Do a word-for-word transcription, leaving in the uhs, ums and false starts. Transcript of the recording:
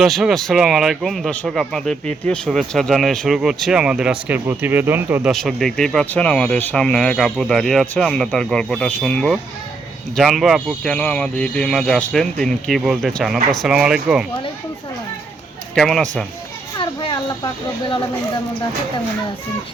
দর্শক আসসালামু আলাইকুম। দর্শক, আপনাদের প্রীতি ও শুভেচ্ছা জানিয়ে শুরু করছি আমাদের আজকের প্রতিবেদন। তো দর্শক, দেখতেই পাচ্ছেন আমাদের সামনে এক আপু দাঁড়িয়ে আছে। আমরা তার গল্পটা শুনবো, জানবো আপু কেন আমাদের ইউটিউবের মাঝে আসলেন, তিনি কি বলতে চান। আপু আসসালামু আলাইকুম। ওয়ালাইকুম সালাম। কেমন আছেন? আর ভাই, আল্লাহ পাক রব্বুল আলামিন যেমন রাখে তেমনই আছেন।